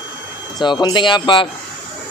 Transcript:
So, kunting apak.